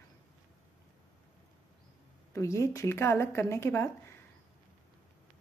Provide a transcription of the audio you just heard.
तो ये छिलका अलग करने के बाद।